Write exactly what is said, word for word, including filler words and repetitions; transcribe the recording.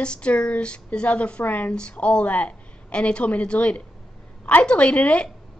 Sisters, his other friends, all that, and they told me to delete it. I deleted it.